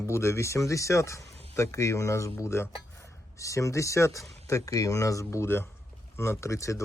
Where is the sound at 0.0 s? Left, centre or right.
Left.